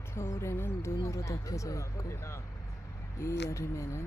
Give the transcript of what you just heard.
겨울에는 눈으로 덮여져 있고 이 여름에는.